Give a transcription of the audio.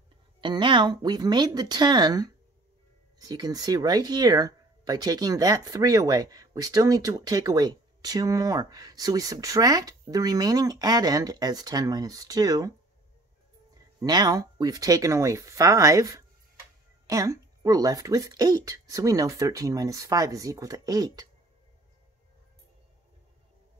And now we've made the 10, as you can see right here, by taking that 3 away. We still need to take away 2 more. So we subtract the remaining addend as 10 minus 2. Now we've taken away 5, and we're left with 8. So we know 13 minus 5 is equal to 8.